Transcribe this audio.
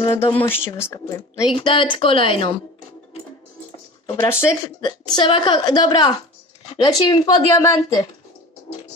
Wiadomości wyskakują. No i nawet kolejną. Dobra, trzeba. Dobra, lecimy po diamenty.